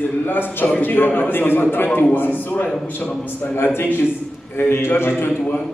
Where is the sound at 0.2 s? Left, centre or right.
Left.